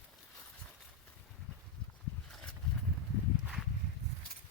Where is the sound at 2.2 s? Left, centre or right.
Centre.